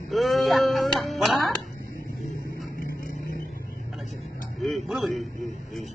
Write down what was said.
Siya kasa. Voilà. Ala cɛ. Bolo.